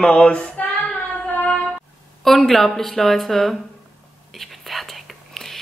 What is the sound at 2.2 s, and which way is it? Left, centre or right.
A woman's voice, centre.